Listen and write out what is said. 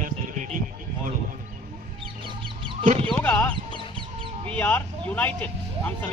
Celebrating all over. Through yoga, we are united. हम।